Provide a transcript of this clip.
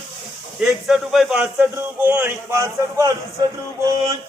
61 रुपये, 62 रुपये, 65 रुपये, 68 रुपये.